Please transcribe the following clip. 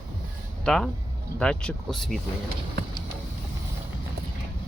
Та датчик освітлення.